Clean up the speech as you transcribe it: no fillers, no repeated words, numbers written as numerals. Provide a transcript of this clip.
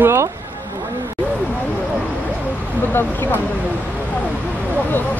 뭐야? 뭐, 나 귀가 안 들려.